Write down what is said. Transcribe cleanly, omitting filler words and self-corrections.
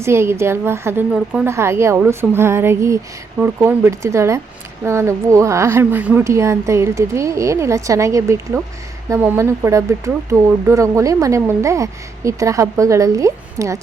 ಈಸಿಯಾಗಿದೆ ಅಲ್ವಾ? ಅದನ್ನು ನೋಡಿಕೊಂಡು ಹಾಗೆ ಅವಳು ಸುಮಾರಾಗಿ ನೋಡ್ಕೊಂಡು ಬಿಡ್ತಿದ್ದಾಳೆ. ನಾನು ಹಾಳು ಮಾಡ್ಬಿಟ್ಟಿಯಾ ಅಂತ ಹೇಳ್ತಿದ್ವಿ. ಏನಿಲ್ಲ, ಚೆನ್ನಾಗೇ ಬಿಟ್ಲು. ನಮ್ಮಮ್ಮನೂ ಕೂಡ ಬಿಟ್ಟರು. ದೊಡ್ಡ ರಂಗೋಲಿ ಮನೆ ಮುಂದೆ ಈ ಥರ ಹಬ್ಬಗಳಲ್ಲಿ.